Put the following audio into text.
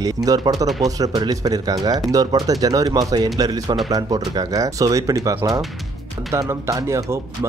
இந்த ஒரு படத்தோட போஸ்டர் இப்போ ரிலீஸ் பண்ணிருக்காங்க. இந்த ஒரு படத்தை ஜனவரி மாசம் எண்ட்ல ரிலீஸ் பண்ண பிளான் போட்டிருக்காங்க. ஸோ வெயிட் பண்ணி பார்க்கலாம். Santhanam, Tanya hope,